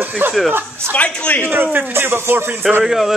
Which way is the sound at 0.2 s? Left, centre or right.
Right.